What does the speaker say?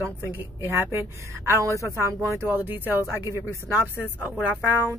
Don't think it happened. I don't waste my time going through all the details. I give you a brief synopsis of what I found.